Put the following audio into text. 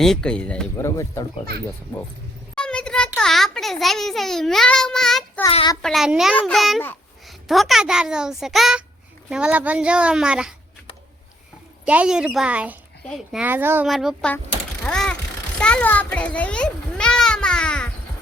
નીકળી જાય, બરોબર. તડકો થઈ ગયો છે બહુ. મિત્રો, તો આપણે જાવી છે મેળામાં. તો આપણા નેનબેન ધોકાધાર જવું છે કા ને ઓલા પણ જો અમારા કેયુરભાઈ ના જો અમારા પપ્પા. હવે ચાલો આપણે જઈએ મેળામાં.